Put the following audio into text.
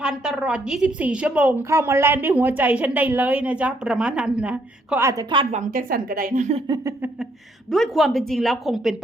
พันตลอด 24 ชั่วโมงเข้ามาแล่นด้วยหัวใจฉันได้เลยนะจ๊ะ ประมาณนั้นนะ เขาอาจจะคาดหวังจังสันก็ได้นะ ด้วยความเป็นจริงแล้วคงเป็น